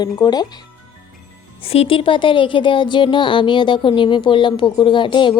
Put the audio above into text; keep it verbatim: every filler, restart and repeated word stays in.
করে স্মৃতির পাতায় রেখে দেওয়ার জন্য আমিও দেখো নেমে পড়লাম পুকুর ঘাটে। এবং।